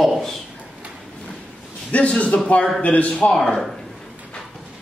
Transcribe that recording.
This is the part that is hard.